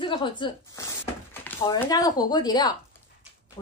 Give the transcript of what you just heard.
这个好吃，好人家的火锅底料。